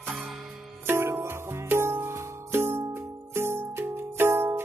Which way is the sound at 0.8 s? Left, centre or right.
Right.